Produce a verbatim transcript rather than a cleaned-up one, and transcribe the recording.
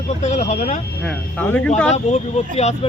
করতে গেলে হবে না। হ্যাঁ, তাহলে কিন্তু বহু বাধা, বহু বিপত্তি আসবে।